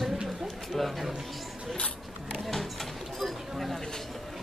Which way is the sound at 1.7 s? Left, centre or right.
Left.